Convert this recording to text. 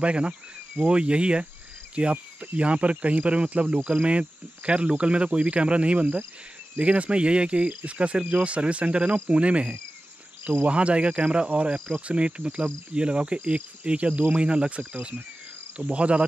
है ना वो यही है कि आप यहाँ पर कहीं पर भी मतलब लोकल में, खैर लोकल में तो कोई भी कैमरा नहीं बनता है, लेकिन इसमें यही है कि इसका सिर्फ जो सर्विस सेंटर है ना वो पुणे में है, तो वहाँ जाएगा कैमरा और अप्रोक्सीमेट मतलब ये लगाओ कि एक या 2 महीना लग सकता है उसमें। तो बहुत ज़्यादा।